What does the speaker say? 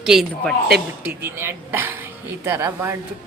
ಇದು ಬಟ್ಟೆ ಬಿಟ್ಟಿದ್ದೀನಿ ಅಡ್ಡ ಈ ಥರ ಮಾಡಿಬಿಟ್ಟು.